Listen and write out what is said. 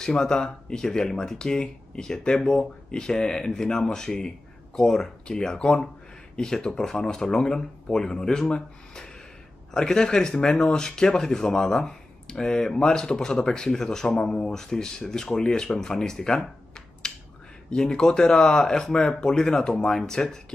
Τρεξίματα, είχε διαλειμματική, είχε τέμπο, είχε ενδυνάμωση core κοιλιακών, είχε το προφανώς το long run που όλοι γνωρίζουμε. Αρκετά ευχαριστημένος και από αυτή τη βδομάδα. Μ' άρεσε το πώς ανταπεξήλθε το σώμα μου στις δυσκολίες που εμφανίστηκαν. Γενικότερα έχουμε πολύ δυνατό mindset.